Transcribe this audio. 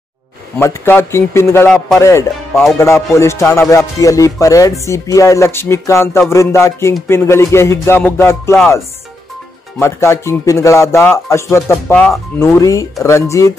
ಮಟ್ಕಾ king ಪಿನ್ಗಳ parade. Pavagada police ಠಾಣಾ ವ್ಯಾಪ್ತಿಯಲ್ಲಿ parade. CPI Lakshmikant ಅವರಿಂದ ಕಿಂಗ್ ಪಿನ್ಗಳಿಗೆ ಹಿಗ್ಗಾಮುಗ್ಗಾ ಕ್ಲಾಸ್. ಮಟ್ಕಾ ಕಿಂಗ್ ಪಿನ್ಗಳಾದ ಅಶ್ವಥಪ್ಪ, ನೂರಿ, ರಂಜಿತ್,